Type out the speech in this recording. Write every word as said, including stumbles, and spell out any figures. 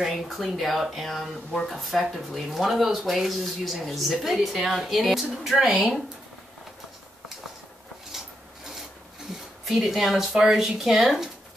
Drain cleaned out and work effectively. And one of those ways is using a Zipit down into the drain. Feed it down as far as you can.